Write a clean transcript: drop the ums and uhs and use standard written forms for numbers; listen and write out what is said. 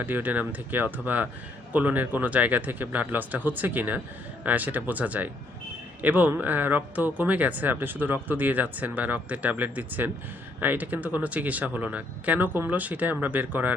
Duodenum থেকে অথবা কোলনের কোনো জায়গা থেকে ব্লাড লসটা হচ্ছে কিনা সেটা বোঝা যায়। এবং রক্ত কমে গেছে, আপনি শুধু রক্ত দিয়ে যাচ্ছেন বা রক্তের ট্যাবলেট দিচ্ছেন, এটা কিন্তু কোনো চিকিৎসা হলো না। কেন কমলো সেটাই আমরা বের করার।